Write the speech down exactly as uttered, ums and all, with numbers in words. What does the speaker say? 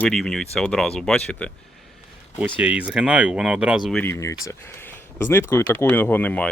Вирівнюється одразу, бачите? Ось я її згинаю, вона одразу вирівнюється. З ниткою такого немає.